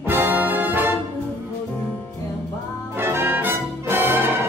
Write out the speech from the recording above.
Wonderful you can buy.